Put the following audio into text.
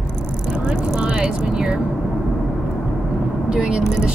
Time flies when you're doing administration.